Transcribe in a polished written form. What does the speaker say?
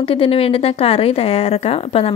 നമുക്കിതിന് വേണ്ടുന്ന കറി തയ്യാറാക്കാം. അപ്പോൾ